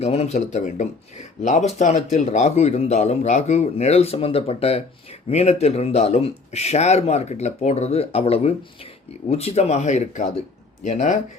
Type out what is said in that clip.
கவனம் செலுத்த வேண்டும். லாபஸ்தானத்தில் ராகு இருந்தாலும், ராகு நிழல் சம்பந்தப்பட்ட மீனத்தில் இருந்தாலும் ஷேர் மார்க்கெட்டில் போடுறது அவ்வளவு உச்சிதமாக இருக்காது. ஏன்னா